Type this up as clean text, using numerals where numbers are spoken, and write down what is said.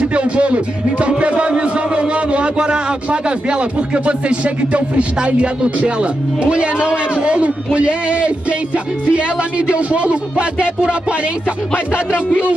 Deu bolo. Então pegou a visão, meu mano, agora apaga a vela, porque você chega e teu freestyle é Nutella. Mulher não é bolo, mulher é essência. Se ela me deu bolo, foi até por aparência. Mas tá tranquilo.